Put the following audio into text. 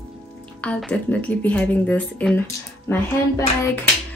I'll definitely be having this in my handbag.